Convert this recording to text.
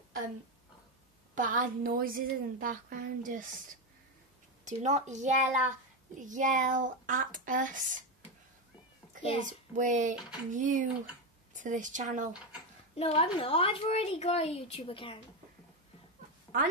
Bad noises in the background, just do not yell at us, because we're new to this channel. No, I'm not. I've already got a YouTube account.